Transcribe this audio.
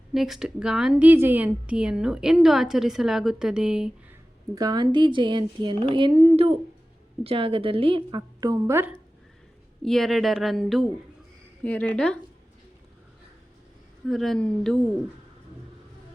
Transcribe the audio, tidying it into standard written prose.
Next, Gandhi ಜಯಂತಿಯನ್ನು ಎಂದು ಆಚರಿಸಲಾಗುತ್ತದೆ? ಗಾಂಧಿ ಜಯಂತಿಯನ್ನು ಎಂದು ಜಾಗದಲ್ಲಿ ಅಕ್ಟೋಬರ್ 2ರಂದು. 2ರಂದು.